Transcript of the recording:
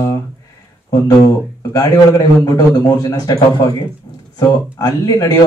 ಒಂದು ಗಾಡಿ ಒಳಗಡೆ ಬಂದ್ಬಿಟ್ಟು ಒಂದು 3 ಜನ ಸ್ಟೆಕ್ ಆಫ್ ಆಗಿ, ಸೊ ಅಲ್ಲಿ ನಡೆಯೋ.